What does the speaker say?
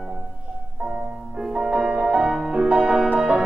(no speech)